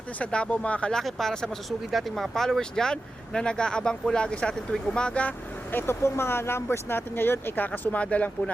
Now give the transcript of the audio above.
Sa Davao, mga kalaki, para sa masusugid nating mga followers dyan na nag-aabang po lagi sa atin tuwing umaga. Ito pong mga numbers natin ngayon ay kakasumada lang po.